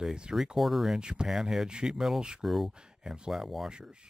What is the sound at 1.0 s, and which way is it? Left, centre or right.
Speech, right.